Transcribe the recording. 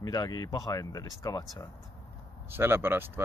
Midagi pahaendelist kavatsevat. Sellepärast.